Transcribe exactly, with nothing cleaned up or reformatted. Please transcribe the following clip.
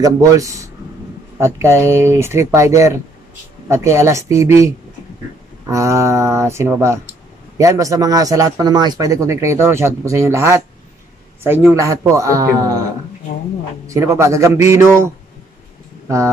Gambols, at kay Street Fighter, at kay Alas T V. Ah, sino pa ba? Yan, basta mga sa lahat po ng mga Spider Content Creator, shout out po sa inyong lahat. Sa inyong lahat po. Ah, sino pa ba? Gagambino. Ah,